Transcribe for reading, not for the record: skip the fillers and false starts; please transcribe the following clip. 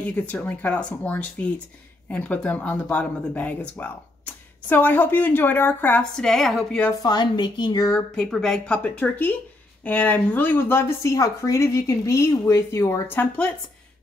You could certainly cut out some orange feet and put them on the bottom of the bag as well. So I hope you enjoyed our crafts today. I hope you have fun making your paper bag puppet turkey. And I really would love to see how creative you can be with your templates.